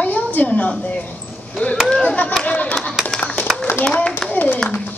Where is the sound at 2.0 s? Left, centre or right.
Left.